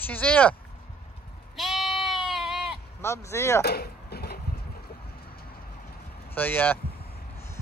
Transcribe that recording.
She's here. Mum's here. So yeah.